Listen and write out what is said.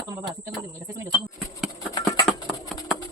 বাবা।